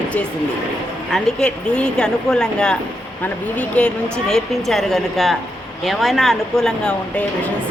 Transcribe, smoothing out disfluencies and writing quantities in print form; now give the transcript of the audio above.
వచ్చేసింది. అందుకే దీనికి అనుకూలంగా మన బీవీకే నుంచి నేర్పించారు కనుక ఏమైనా అనుకూలంగా ఉంటే మిషన్స్.